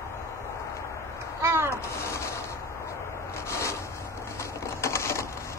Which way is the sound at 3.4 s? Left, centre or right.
Left.